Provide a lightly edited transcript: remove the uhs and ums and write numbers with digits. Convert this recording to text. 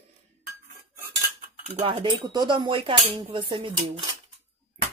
Guardei com todo amor e carinho que você me deu.